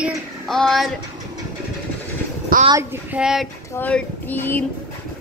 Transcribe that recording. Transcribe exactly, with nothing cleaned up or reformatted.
और आज है थर्टीन।